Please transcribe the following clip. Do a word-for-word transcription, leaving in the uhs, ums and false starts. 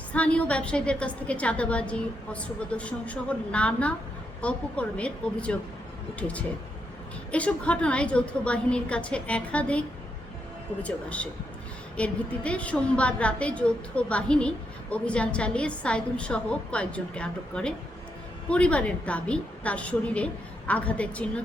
স্থানীয় ব্যবসায়ীদের কাছ থেকে চাঁদাবাজি, অস্ত্র প্রদর্শন সহ নানা অপকর্মের অভিযোগ উঠেছে। এসব ঘটনায় যৌথ বাহিনীর কাছে একাধিক অভিযোগ আসে। এর ভিত্তিতে সোমবার রাতে যৌথ বাহিনী অভিযান চালিয়ে সাইদুল সহ কয়েকজনকে আটক করে। পরিবারের দাবি, তার শরীরে আঘাতের চিহ্ন।